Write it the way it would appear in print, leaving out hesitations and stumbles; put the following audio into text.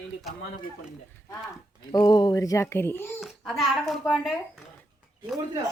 ഓ, ഒരു ചാക്കരി. അതാടെ കൊടുക്കാണ്ട്.